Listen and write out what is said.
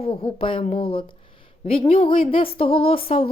Гупає молот. Від нього йде стоголоса.